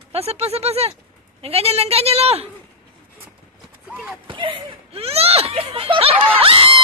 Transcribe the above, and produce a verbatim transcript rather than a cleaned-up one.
Pasa, pasa, pasa. Engáñalo, engáñalo. ¡No!